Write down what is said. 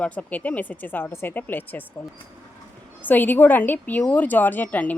వాట్సాప్కి అయితే మెసేజ్ చేసి ఆర్డర్స్ అయితే ప్లేస్ చేసుకోండి. సో ఇది కూడా అండి ప్యూర్ జార్జెట్ అండి.